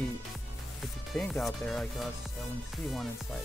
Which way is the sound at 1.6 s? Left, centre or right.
Centre.